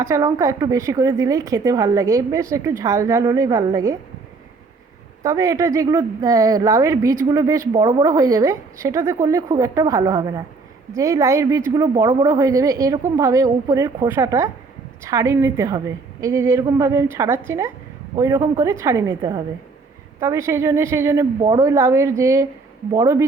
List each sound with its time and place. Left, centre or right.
0.0 s speech: centre
5.2 s speech: centre